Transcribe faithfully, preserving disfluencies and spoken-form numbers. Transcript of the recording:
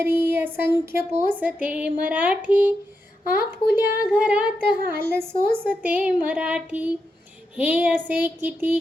असंख्य पोसते मराठी, आपुल्या घरात हाल सोसते मराठी. हे असे किती.